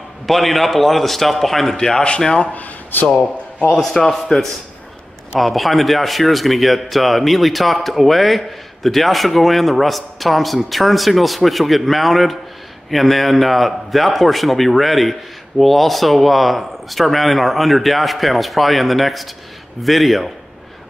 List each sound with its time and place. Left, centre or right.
0.3 s a man's voice: centre
1.8 s speech: centre
4.1 s a man's voice: centre